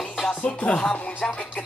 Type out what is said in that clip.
What the?